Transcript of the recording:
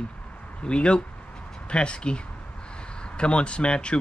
Here we go. Pesky. Come on, Smatch.